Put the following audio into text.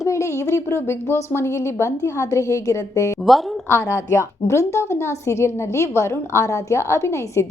ವೇಳೆ ಇವರಿಬ್ರು big boss ಮನೆಯಲ್ಲಿ ಬಂದಿ ಆದ್ರೆ ಹೇಗಿರುತ್ತೆ? ವರುಣ್ ಆರಾಧ್ಯ. ಬೃಂದಾವನ ಸೀರಿಯಲ್ ನಲ್ಲಿ ವರುಣ್ ಆರಾಧ್ಯ ಅಭಿನಯಿಸಿದ್ರು.